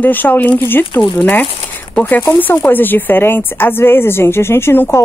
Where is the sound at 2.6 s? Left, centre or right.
Left.